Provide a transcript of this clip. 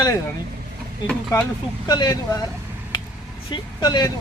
లేదా నీకు కళ్ళు సుక్కలేదు, సిక్కలేదు.